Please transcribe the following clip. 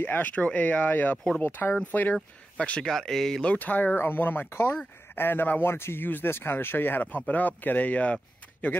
The AstroAI portable tire inflator. I've actually got a low tire on one of my car, and I wanted to use this kind of to show you how to pump it up, get a get